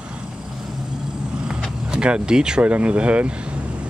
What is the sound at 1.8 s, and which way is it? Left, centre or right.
Speech, centre.